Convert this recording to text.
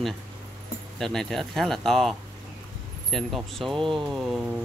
Nè, đợt này thì ếch khá là to, trên có một số.